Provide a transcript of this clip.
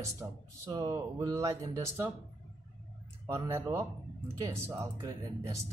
Desktop. So we'll like in desktop or network. Okay, so I'll create a desktop.